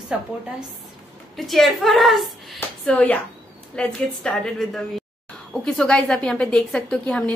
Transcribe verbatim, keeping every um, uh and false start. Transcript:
Support us, to cheer for us. So yeah, let's get started with the video. Okay, so guys, आप यहाँ पे देख सकते हो कि हमने।